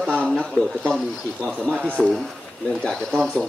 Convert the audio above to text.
ตามนักโดดจะต้องมีขีดความสามารถที่สูง เนื่องจากจะต้องส่ง